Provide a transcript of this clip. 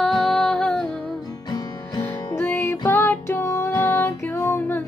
दुई बाटो लाग्यो मन।